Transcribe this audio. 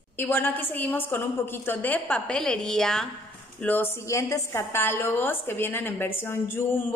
Y bueno, aquí seguimos con un poquito de papelería. Los siguientes catálogos que vienen en versión jumbo.